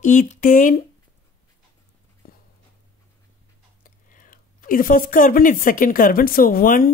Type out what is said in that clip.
Ethane. இது first carbon, இது second carbon. So 1,